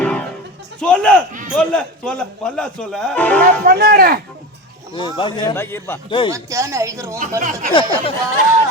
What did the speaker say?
சொல்ல சொல்ல சொல்ல பல்ல சொல்ல. பண்ணாட. தேன் அழிக்கிறோம்.